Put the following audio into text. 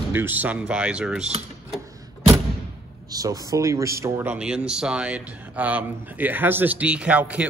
New sun visors. So fully restored on the inside. It has this decal kit.